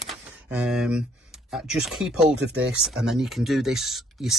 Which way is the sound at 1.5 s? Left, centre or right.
Centre.